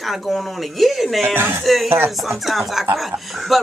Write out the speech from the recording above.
Kind of going on a year now. I'm still here, and sometimes I cry. But